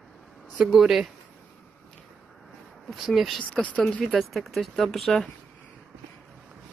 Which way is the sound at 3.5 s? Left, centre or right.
Left.